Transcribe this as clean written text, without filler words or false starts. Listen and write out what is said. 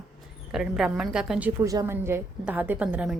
कारण ब्राह्मण काकांची पूजा म्हणजे 10 ते 15 मिनिटं.